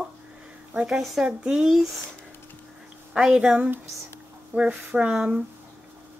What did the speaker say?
Like I said, these items were from